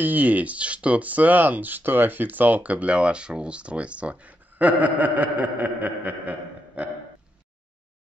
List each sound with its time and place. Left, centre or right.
0.0 s speech: right